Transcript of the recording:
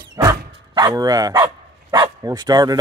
We're starting it